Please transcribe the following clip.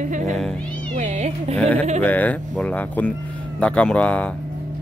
예. 왜? 예, 왜? 몰라. 곤 나카무라.